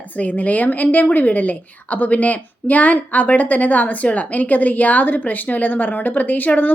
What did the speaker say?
ശ്രീനിലയം എന്റെയും കൂടി വീടല്ലേ, അപ്പോൾ പിന്നെ ഞാൻ അവിടെ തന്നെ താമസിച്ചോളാം, എനിക്കതിൽ യാതൊരു പ്രശ്നമില്ലെന്ന് പറഞ്ഞുകൊണ്ട് പ്രതീക്ഷ അവിടെ നിന്ന്.